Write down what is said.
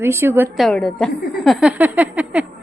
Vishu ಗೊತ್ತಾವಡತ್ತ.